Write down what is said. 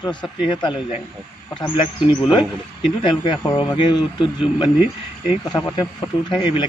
ছাত্ৰীহে তালৈ যায় কথাবিলাক শুনিবলৈ, কিন্তু তেওঁলোকে সৰহভাগে অ'ত ত'ত জুম বান্ধি এই কথা পাতে, ফটো উঠাই এইবিলাক।